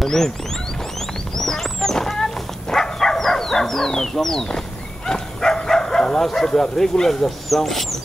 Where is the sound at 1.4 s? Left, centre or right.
Centre.